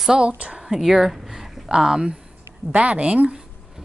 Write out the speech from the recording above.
Salt your batting.